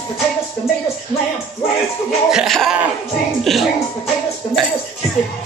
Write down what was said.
Potatoes, tomatoes, lamb, rice, beans, greens, potatoes, tomatoes, chicken.